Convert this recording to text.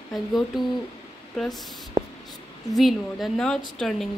And go to press wheel mode, and now it's turning.